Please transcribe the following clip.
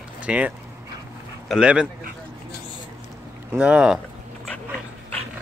10th, 11th. No.